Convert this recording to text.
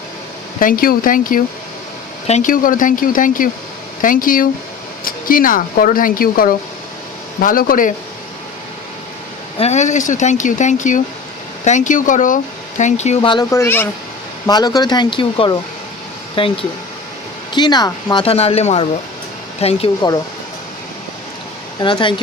Thank you, thank you, thank you করো, thank you, thank you, thank you. কি না করো, thank you করো ভালো করে। Thank you, thank you, thank you করো, thank you ভালো করে করো, ভালো করে thank you করো, thank you. কি না মাথা নাড়লে মারবো। Thank you করো না, thank you.